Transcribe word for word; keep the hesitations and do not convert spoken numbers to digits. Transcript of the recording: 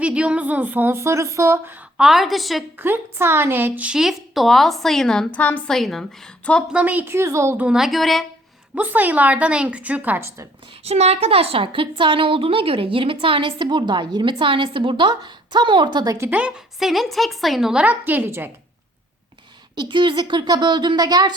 Videomuzun son sorusu. Ardışık kırk tane çift doğal sayının, tam sayının toplamı iki yüz olduğuna göre bu sayılardan en küçüğü kaçtır? Şimdi arkadaşlar kırk tane olduğuna göre yirmi tanesi burada, yirmi tanesi burada. Tam ortadaki de senin tek sayın olarak gelecek. iki yüzü kırka böldüğümde gerçekten